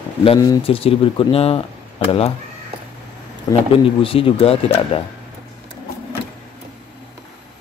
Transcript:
Dan ciri-ciri berikutnya adalah pengapian di busi juga tidak ada.